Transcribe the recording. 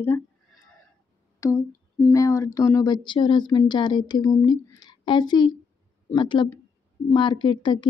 तो मैं और दोनों बच्चे और हस्बैंड जा रहे थे घूमने, ऐसे ही मतलब मार्केट तक।